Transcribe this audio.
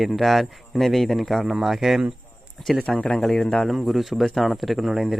எனவே இதன் காரணமாக சில சங்கடங்கள் இருந்தாலும் குரு சுபஸ்தானத்திற்கு நுழைந்து.